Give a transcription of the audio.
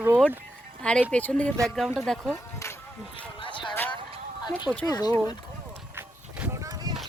Road, আর এই পেছন দিকে ব্যাকগ্রাউন্ডটা দেখো, মানে প্রচুর রোদ।